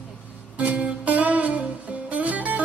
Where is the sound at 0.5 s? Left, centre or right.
Right.